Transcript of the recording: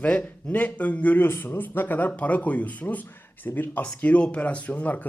Ve ne öngörüyorsunuz, ne kadar para koyuyorsunuz? İşte bir askeri operasyonun arkasında.